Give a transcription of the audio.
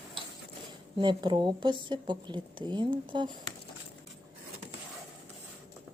Не прописи по клітинках.